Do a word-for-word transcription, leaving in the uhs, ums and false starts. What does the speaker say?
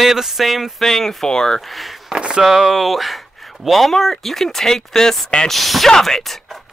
The same thing for. So, Walmart, you can take this and shove it!